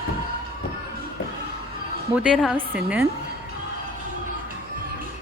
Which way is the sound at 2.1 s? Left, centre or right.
Centre.